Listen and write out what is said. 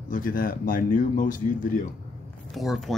Look at that, my new most viewed video, 4.